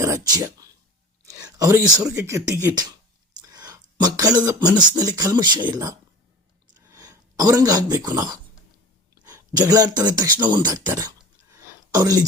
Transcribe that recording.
ರಾಜ್ಯ. ಅವರಿಗೆ ಸ್ವರ್ಗಕ್ಕೆ ಟಿಕೆಟ್. ಮಕ್ಕಳ ಮನಸ್ಸಿನಲ್ಲಿ ಕಲ್ಮಶ ಇಲ್ಲ. ಅವರಂಗೆ ಆಗಬೇಕು ನಾವು. ಜಗಳ ಆಡ್ತಾರೆ, ತಕ್ಷಣ ಒಂದಾಗ್ತಾರೆ. ಅವರಲ್ಲಿ.